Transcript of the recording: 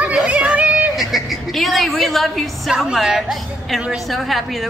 Ely, we love you so much, and we're so happy that